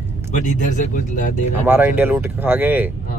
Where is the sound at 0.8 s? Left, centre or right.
Left.